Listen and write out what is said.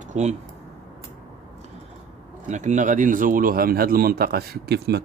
تكون حنا كنا غادي نزولوها من هاد المنطقة كيف ما.